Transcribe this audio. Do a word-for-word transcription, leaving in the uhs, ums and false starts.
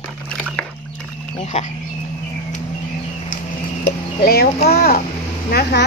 นี่ค่ะ แล้วก็นะคะ